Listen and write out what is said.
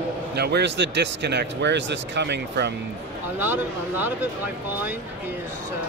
Now, where's the disconnect? Where is this coming from? A lot of it I find is.